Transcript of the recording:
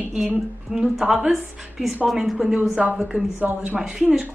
E notava-se, principalmente quando eu usava camisolas mais finas.